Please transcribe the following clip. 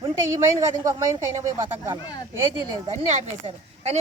ఉంటే ఈ మైన్ కాదు ఇంకొక మైన్కైనా పోయి బతకగలం. ఏదీ లేదు, అన్నీ ఆపేశారు. కానీ.